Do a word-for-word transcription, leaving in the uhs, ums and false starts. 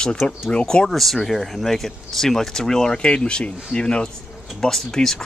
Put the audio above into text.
Actually put real quarters through here and make it seem like it's a real arcade machine, even though it's a busted piece of crap.